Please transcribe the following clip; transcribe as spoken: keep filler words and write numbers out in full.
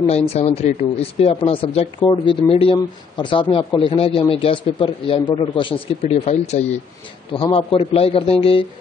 nine seven three two. इस पर अपना subject code with medium और साथ में आपको लिखना है कि हमें गेस पेपर या इंपॉर्टेंट क्वेश्चंस की P D F file चाहिए, तो हम आपको रिप्लाई कर देंगे।